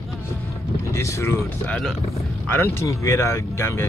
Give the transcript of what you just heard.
This road, I don't think whether Gambia.